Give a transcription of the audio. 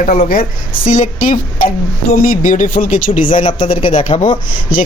ক্যাটালগের selective একদমই beautiful কিছু design আপনাদেরকে দেখাবো। যে।